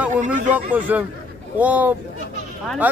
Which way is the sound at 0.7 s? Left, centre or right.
Centre.